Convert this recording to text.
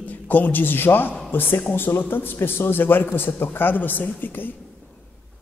Como diz Jó, você consolou tantas pessoas e agora que você é tocado, você fica aí.